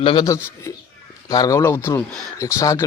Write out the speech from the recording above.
लगतच घारगावला उतरून एक 6.